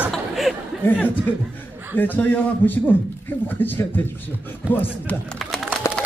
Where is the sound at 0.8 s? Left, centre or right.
Left.